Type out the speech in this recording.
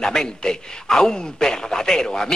A un verdadero amigo.